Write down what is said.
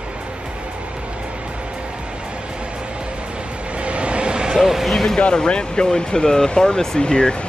So even got a ramp going to the pharmacy here.